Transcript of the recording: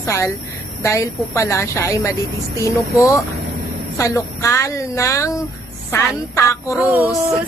Dahil po pala siya ay madidistino po sa lokal ng Santa Cruz.